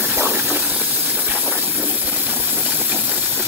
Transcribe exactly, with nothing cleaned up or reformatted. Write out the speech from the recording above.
(no speech)